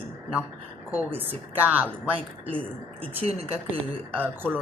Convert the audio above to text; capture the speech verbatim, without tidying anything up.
เนาะโควิด สิบเก้า หรือว่าหรืออีกชื่อหนึ่งก็คือโคโร